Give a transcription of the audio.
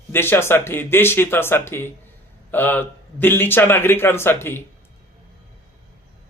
देशासाठी, देशहितासाठी, दिल्लीच्या नागरिकांसाठी.